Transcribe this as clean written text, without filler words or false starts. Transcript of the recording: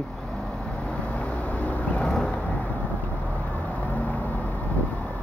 (no speech)